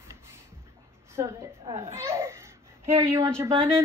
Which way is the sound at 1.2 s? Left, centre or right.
Centre.